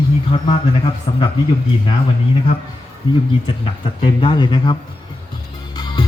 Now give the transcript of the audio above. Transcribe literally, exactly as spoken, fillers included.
ฮิตฮอตมากเลยนะครับสำหรับนิยมยีนนะวันนี้นะครับ นิยมยีนจัดหนักจัดเต็มได้เลยนะครับ